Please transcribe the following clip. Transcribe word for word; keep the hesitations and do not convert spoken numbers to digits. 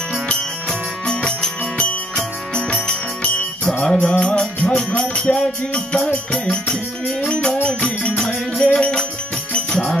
सारा घरबार त्यागिसके तिमी लागि मैले।